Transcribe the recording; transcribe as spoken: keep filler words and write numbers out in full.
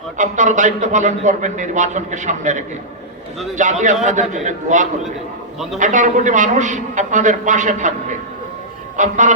আপনারা দায়িত্ব পালন করবেন নির্বাচনকে সামনে রেখে। জাতি আপনাদের জন্য দোয়া করবে, আঠারো কোটি মানুষ আপনাদের পাশে থাকবে। আপনারা।